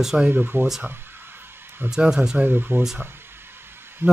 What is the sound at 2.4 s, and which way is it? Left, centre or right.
Speech, right.